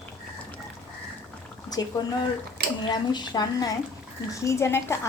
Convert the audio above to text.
যে কোনো নিরামিষ রান্নায় ঘি যেন একটা।